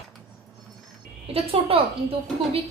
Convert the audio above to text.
এটা ছোট কিন্তু খুবই।